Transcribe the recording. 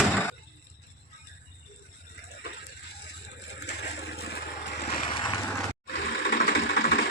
(no speech)